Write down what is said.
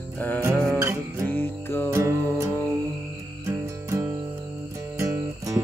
How the beat goes.